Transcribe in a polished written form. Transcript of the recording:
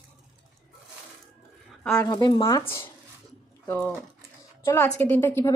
আর হবে মাছ। তো চলো আজকের দিনটা কীভাবে।